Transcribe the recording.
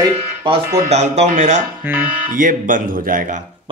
Passcode डालता हूँ मेरा, ये बंद हो जाएगा।